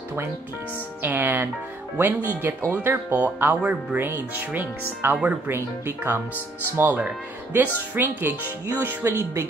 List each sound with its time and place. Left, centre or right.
1.0 s speech: right
5.5 s speech: right